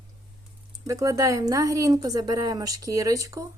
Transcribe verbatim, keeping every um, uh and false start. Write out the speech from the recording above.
Викладаємо на грінку, забираємо шкірочку.